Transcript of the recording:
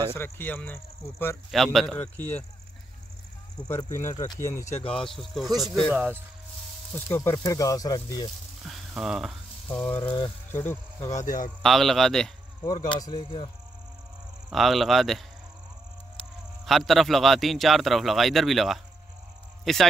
घास रखी है हमने ऊपर, पीनट रखी है ऊपर, पीनट रखी है, नीचे घास, उसके ऊपर फिर घास, उसके ऊपर फिर घास रख दी है। हाँ। और छोटू लगा दे आग, आग लगा दे, और घास ले क्या, आग लगा दे, हर तरफ लगा, 3-4 तरफ लगा, इधर भी लगा, इस साइड।